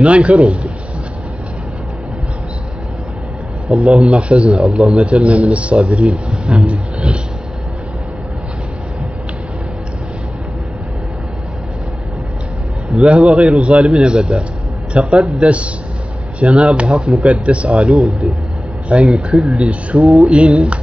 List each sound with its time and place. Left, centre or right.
0.0 s speech: right
3.7 s speech: right
6.6 s a sound: right
13.0 s speech: right
13.8 s speech: right
17.8 s a man's voice: centre
19.4 s speech: right